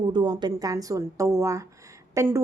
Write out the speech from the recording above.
ดวงเป็นการส่วนตัว เป็นด